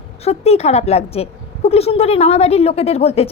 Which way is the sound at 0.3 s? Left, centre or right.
Left.